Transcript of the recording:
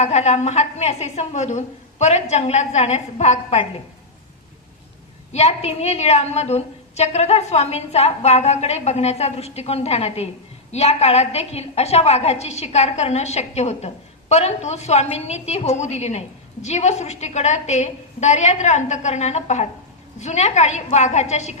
वाघाला महात्मे असे संबोधून परत जंगलात जाण्यास भाग पाडले. या तिन्ही लीळांमधून चक्रधर स्वामींचा वाघाकडे बघण्याचा दृष्टिकोन ध्यानात येईल. या काळात देखील अशा वाघाची शिकार करणं शक्य होतं, परंतु स्वामींनी ती होऊ दिली नाही. जीवसृष्टीकडे ते दर्याद्र अंतकरणानं पाहत. जुन्या काळी वाघाच्या शिकार.